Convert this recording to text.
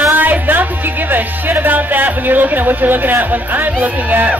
Eyes. Not that you give a shit about that when you're looking at what you're looking at, what I'm looking at.